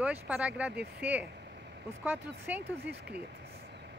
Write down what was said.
Hoje para agradecer os 400 inscritos.